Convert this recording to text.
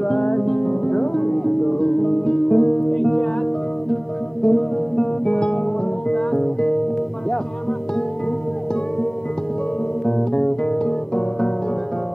Hey, Chad. Yeah.